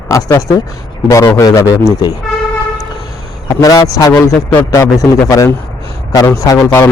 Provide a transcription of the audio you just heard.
আস্তে আস্তে বড় হয়ে যাবে এমনিতেই। আপনারা ছাগল সেক্টরটা বেছে নিতে পারেন, কারণ ছাগল পালন।